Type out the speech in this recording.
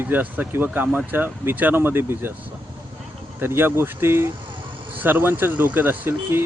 Busy असता किंवा कामाच्या विचारामध्ये बिझी असता. तर या गोष्टी सर्वांच्याच डोक्यात असतील की.